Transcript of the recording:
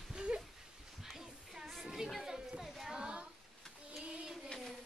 This thing is upside down.